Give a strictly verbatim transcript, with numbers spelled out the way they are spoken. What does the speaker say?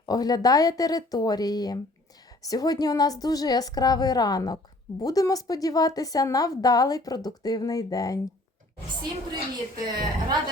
Оглядає території. Сьогодні у нас дуже яскравий ранок. Будемо сподіватися на вдалий продуктивний день. Всім привіт! Рада.